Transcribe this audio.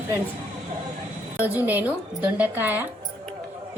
Friends, ఈరోజు నేను దొండకాయ.